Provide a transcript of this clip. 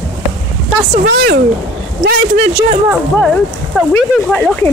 That's the road. That is a legitimate road, but we've been quite lucky.